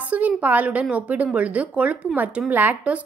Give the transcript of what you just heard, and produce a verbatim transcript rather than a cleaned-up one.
பசுவின் பாலுடன் ஒப்பிடும் பொழுது கொழுப்பு மற்றும் லாக்டோஸ்.